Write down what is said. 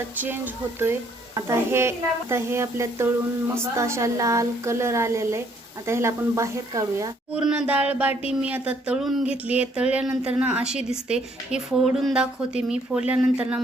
Change होतोय. आता हे आपल्या तळून मस्त अशा लाल कलर आलेला आहे. आता ह्याला आपण बाहेर काढूया. पूर्ण डाळ बाटी मी आता तळून घेतली आहे. तळल्यानंतर ना अशी दिसते. ही फोडून दाखवते मी. फोडल्यानंतर ना.